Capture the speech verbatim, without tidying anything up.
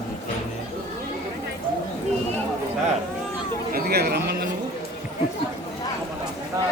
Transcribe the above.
Sir, అందుకే రమ్మన్నా నువ్వు.